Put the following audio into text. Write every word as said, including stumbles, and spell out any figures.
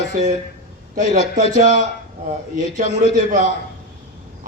असेल, काही रक्ताच्या अ, याच्यामुळे ते बा-